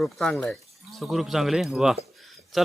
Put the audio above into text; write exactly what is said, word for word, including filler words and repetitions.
रूप चांगलं आहे. सुखरूप चांगले, वा. चला.